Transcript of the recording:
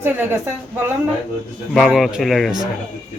চলে গেছে বললাম না। বাবা চলে গেছে।